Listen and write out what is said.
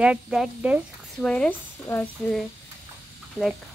That disk's virus was like.